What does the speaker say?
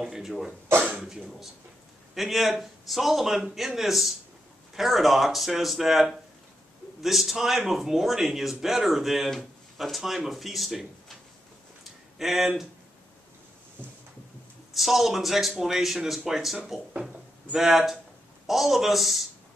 Enjoy going to funerals. And yet, Solomon, in this paradox, says that this time of mourning is better than a time of feasting. And Solomon's explanation is quite simple, that all of us